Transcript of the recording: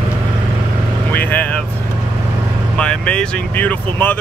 We have my amazing, beautiful mother.